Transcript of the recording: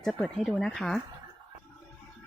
จะเปิดให้ดูนะคะ